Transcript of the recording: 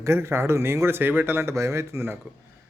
దగ్గరికి రాడు. నేను కూడా చేయబెట్టాలంటే భయం అవుతుంది నాకు.